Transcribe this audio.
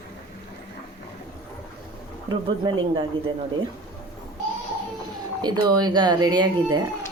ರುಬ್ಬಿದ್ಮೇಲೆ ಹಿಂಗಾಗಿದೆ ನೋಡಿ. ಇದು ಈಗ ರೆಡಿಯಾಗಿದೆ.